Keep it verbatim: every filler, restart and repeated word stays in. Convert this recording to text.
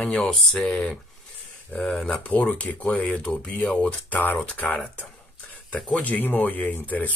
Se na poruke koje je dobijao od tarot karata. Takođe imao je.